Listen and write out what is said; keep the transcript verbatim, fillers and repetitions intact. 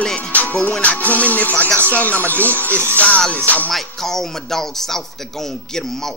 But when I come in, if I got something I'ma do, it's silence. I might call my dog South to go and get him off.